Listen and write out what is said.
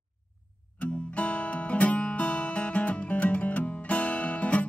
(no speech)